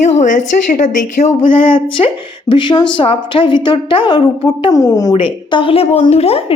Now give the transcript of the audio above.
হয়েছে, সেটা দেখেও বোঝা যাচ্ছে। ভীষণ সফট হয় ভিতরটা আর উপরটা মুড়মুড়ে। তাহলে বন্ধুরা,